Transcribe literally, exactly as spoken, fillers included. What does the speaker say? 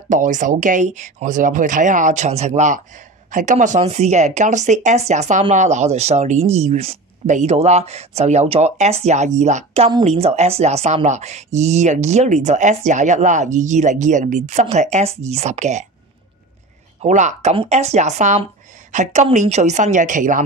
手機，我就入去睇下詳情啦。係今日上市嘅 Galaxy S 廿三啦。嗱，我哋上年二月尾到啦，就有咗 S 廿二啦，今年就 S 廿三啦，而二零二一年就 S 廿一啦，而二零二零年則係 S 二十嘅。好啦，咁 S 廿三係今年最新嘅旗艦。